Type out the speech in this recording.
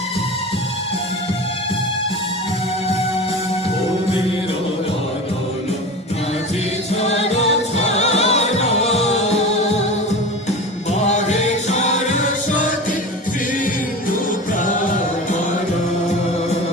Saraswati Sindhu.